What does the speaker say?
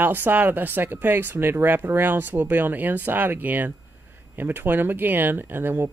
Outside of that second peg, so we need to wrap it around so we'll be on the inside again, in between them again, and then we'll